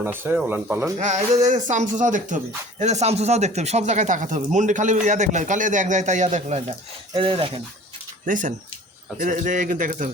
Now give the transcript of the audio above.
আছে ওলান পালন। হ্যাঁ, এই যে সামসুসাও দেখতে হবে, এই যে সামসুসাও দেখতে হবে, সব জায়গায় তাকাতে হবে। মুন্ডি খালি ইয়া দেখলে, খালি এই যে এক জায়গায় তাই ইয়া দেখলে না। এই যে দেখেন, দেখছেন? এই যে কিন্তু দেখাতে হবে।